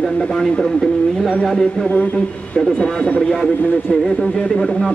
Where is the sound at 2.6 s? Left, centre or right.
Left.